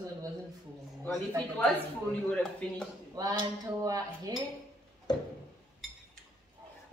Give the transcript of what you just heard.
It wasn't full. Well, if it was full, you would have finished it. 1, 2, here.